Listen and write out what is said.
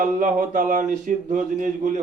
আল্লাহ তাআলার নিষিদ্ধ জিনিসগুলি।